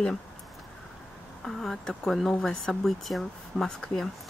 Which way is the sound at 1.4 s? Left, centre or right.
Centre.